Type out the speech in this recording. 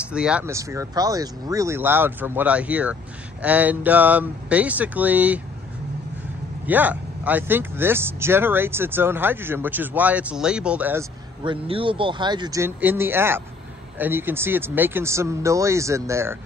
To the atmosphere. It probably is really loud from what I hear. And basically, yeah, I think this generates its own hydrogen, which is why it's labeled as renewable hydrogen in the app. And you can see it's making some noise in there.